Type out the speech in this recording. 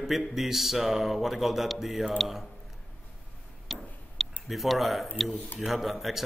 Repeat this, what do you call that, the before you have an